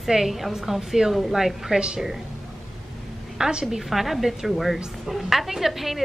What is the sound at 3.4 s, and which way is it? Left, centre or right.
Speech, centre.